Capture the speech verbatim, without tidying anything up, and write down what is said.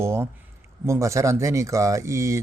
뭔가 잘 안 되니까 이.